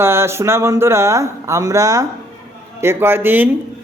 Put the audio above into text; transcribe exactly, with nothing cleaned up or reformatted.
শোনা বন্ধুরা, আমরা এ কয়দিন।